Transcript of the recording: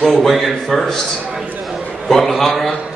Will weigh in first. Guadalajara,